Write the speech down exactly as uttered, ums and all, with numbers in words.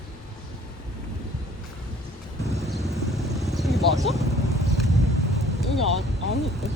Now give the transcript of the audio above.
이게 맞아? 여기 아, 아니.